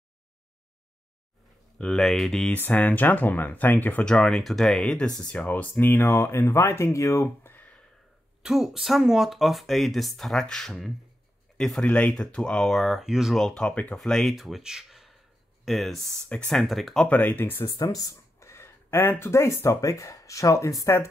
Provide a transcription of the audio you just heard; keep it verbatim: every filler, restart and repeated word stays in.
Ladies and gentlemen, thank you for joining today. This is your host Nino, inviting you to somewhat of a distraction, if related to our usual topic of late, which is eccentric operating systems. And today's topic shall instead